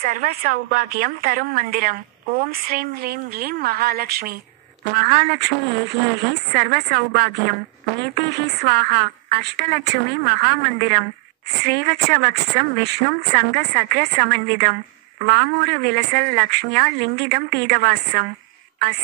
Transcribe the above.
சர்வ சௌபாகியம் தரும் மந்திரம். ஓம் ஸ்ரீம் ஹ்ரீம் க்ளீம் மகாலட்சுமி மகாலட்சுமி ஏஹி ஏஹி சர்வ சௌபாகியம் மேதேஹி ஸ்வாஹா. அஷ்டலட்சுமி மகாமந்திரம். ஸ்ரீவத்சவக்ஷம் விஷ்ணும் சங்க சக்ர சமன்விதம் வாமூர விலசல் லக்ஷ்மியா லிங்கிதம் பீதவாசம்.